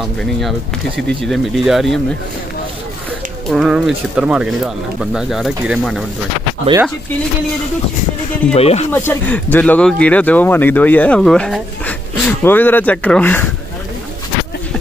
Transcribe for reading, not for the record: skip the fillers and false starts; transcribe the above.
काम करनी, यहाँ पे पुट्ठी सीधी चीज़ें मिली जा रही हैं हमें और उन्होंने भी छित्तर मार के निकालना है। बंदा जा रहा है कीड़े मारने वाली दवाई। भैया छिपकली के लिए दे दो, छिपकली के लिए भैया मच्छर जो लोगों के कीड़े होते हैं वो मारने की दवाई है आपको, वो भी ज़रा चेक करो।